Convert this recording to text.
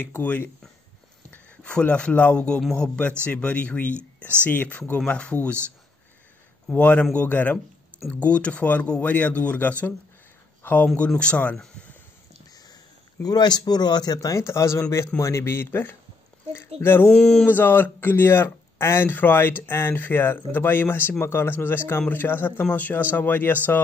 کورِ۔ Full of love گوٚو محبت سے بھری ہوئی، سیف گوٚو محفوٗظ، وارم گوٚو گرم، go to for گوٚو واریاہ دوٗر گژھُن، ہارم گوٚو نُقصان۔ گوٚو اَسہِ پوٚر راتھ یوٚتانۍ، تہٕ آز وَنہٕ بہٕ یَتھ معنی بیٚیہِ ییٚتہِ پٮ۪ٹھ۔ The rooms are clear and bright and fair. دَپان یِم ہسا مکانَس منٛز اَسہِ کَمرٕ چھِ آسان، تِم حظ چھِ آسان واریاہ صاف۔